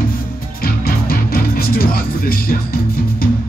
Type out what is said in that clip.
It's too hot for this shit.